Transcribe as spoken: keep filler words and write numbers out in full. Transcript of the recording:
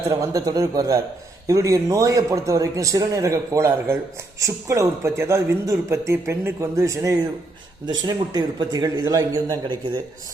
வந்த தொடருக்கு வர்றார். இவருடைய நோயை பொறுத்த வரைக்கும் சிறுநீரக கோளாறுகள், சுக்குல உற்பத்தி, அதாவது விந்து உற்பத்தி, பெண்ணுக்கு வந்து சினை இந்த சினைமுட்டை உற்பத்திகள் இதெல்லாம் இங்கிருந்து தான் கிடைக்குது.